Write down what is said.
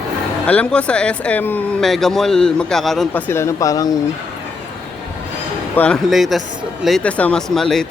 Alam ko sa SM Megamall magkakaroon pa sila ng parang latest sa mas latest.